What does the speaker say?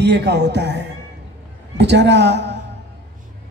का होता है। बेचारा।